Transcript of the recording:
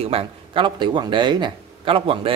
Các bạn, cá lóc tiểu hoàng đế nè, cá lóc hoàng đế.